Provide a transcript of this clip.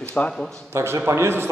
Disciples. Także Pan Jezus.